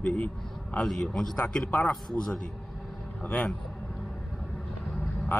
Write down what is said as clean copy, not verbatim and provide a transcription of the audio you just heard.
Ali, onde tá aquele parafuso ali. Tá vendo?